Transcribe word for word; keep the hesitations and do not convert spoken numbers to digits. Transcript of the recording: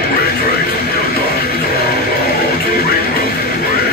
Retreat to the stronghold, regroup.